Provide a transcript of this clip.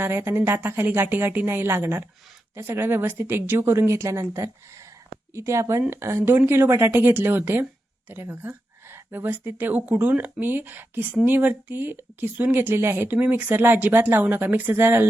आहेत आणि दाताखाली गाठी गाठी नाही लागणार. त्या सगळं व्यवस्थित एकजीव करून घेतल्यानंतर इथे आपण 2 किलो बटाटे घेतले होते. तर हे बघा, व्यवस्थित ते उकडून मी खिसणीवरती खिसून घेतलेले आहे. तुम्ही मिक्सरला अजिबात लावू नका. मिक्सरला.